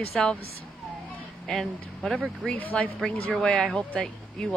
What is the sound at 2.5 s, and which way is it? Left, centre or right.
Speech, left.